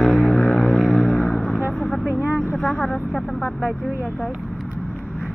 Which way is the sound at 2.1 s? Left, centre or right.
Left.